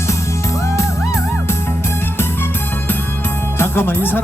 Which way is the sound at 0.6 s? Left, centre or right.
Left.